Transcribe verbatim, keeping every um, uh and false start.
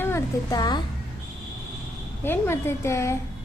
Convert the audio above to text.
ಮಾಡ್ತೈತಾ? ಏನು ಮಾಡ್ತೈತೆ?